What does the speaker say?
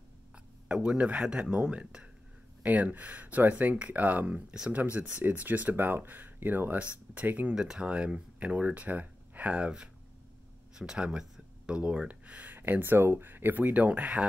I wouldn't have had that moment. And so I think sometimes it's just about, us taking the time in order to have some time with the Lord. And so if we don't have